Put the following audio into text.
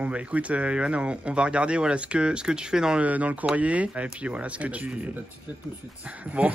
Bon bah écoute Johan, on va regarder voilà ce que tu fais dans le courrier et puis voilà ce que tu... Je fais ta petite lettre tout de suite. Bon.